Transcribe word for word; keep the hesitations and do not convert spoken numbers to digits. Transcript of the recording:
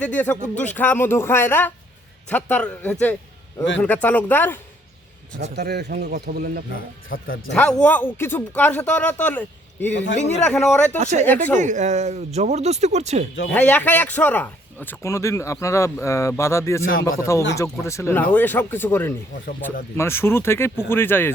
দিয়েছে কুদ্দুস খা, মধু খা, এরা ছাত্তার হচ্ছে ওখানকার চালকদার। সাত্তারের সঙ্গে কথা বলেন না আপনারা? হ্যাঁ, ও ও কিছু কার সাথে ওরা তো লিঙ্গি রাখে না, ওরাই তো। আচ্ছা, এটা কি আহ, জবরদস্তি করছে? হ্যাঁ, একাই একশো ওরা। আচ্ছা, কোনোদিন আপনারা আহ, বাধা দিয়েছেন বা কোথাও অভিযোগ করেছিলেন? না, ও এসব কিছু করেনি। মানে শুরু থেকেই পুকুরে যায়।